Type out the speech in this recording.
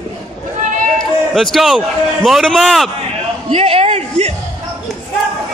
Let's go. Load him up. Yeah, Aaron. Yeah.